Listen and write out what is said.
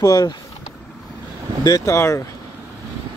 People that are